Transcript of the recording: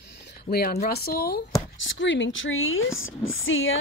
Leon Russell, Screaming Trees, Sia.